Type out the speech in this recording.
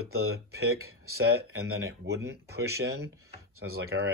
With the pick set, and then it wouldn't push in. So I was like, all right,